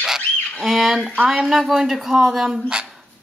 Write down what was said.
And I am not going to call them.